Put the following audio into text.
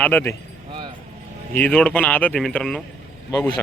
आदत आहे. ही जोड पण आदत आहे मित्रांनो, बघू शकता.